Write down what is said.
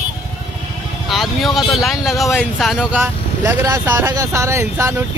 आदमियों का तो लाइन लगा हुआ है, इंसानों का लग रहा है सारा का सारा इंसान उठ।